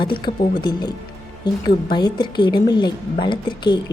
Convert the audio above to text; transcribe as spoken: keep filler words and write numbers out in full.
மதிக்கப் போவதில்லை. இங்கு பயத்திற்கு இடமில்லை, பலத்திற்கே.